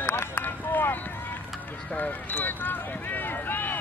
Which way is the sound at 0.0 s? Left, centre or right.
Left.